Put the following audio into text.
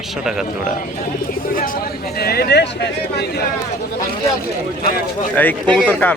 500 টাকা জোড়া। এই কবুতর কার?